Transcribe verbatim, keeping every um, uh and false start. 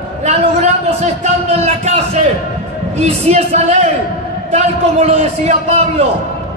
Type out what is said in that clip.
La logramos estando en la calle. Y si esa ley, tal como lo decía Pablo,